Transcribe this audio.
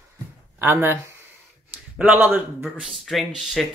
And well, a lot of strange shit.